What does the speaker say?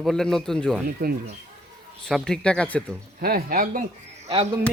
বললেন নতুন জোয়ান। নতুন জোয়ান। সব ঠিকঠাক আছে তো? হ্যাঁ, একদম একদম।